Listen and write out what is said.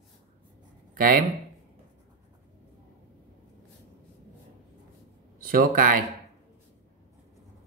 Kém số cây.